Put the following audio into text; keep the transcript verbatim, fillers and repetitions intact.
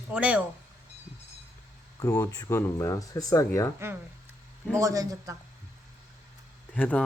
오레오. 그리고 그거는 뭐야? 새싹이야? 응. 먹어도 된다. 대단.